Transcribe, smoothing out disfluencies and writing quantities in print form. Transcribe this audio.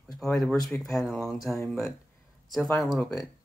Was probably the worst week I've had in a long time, but still fine a little bit.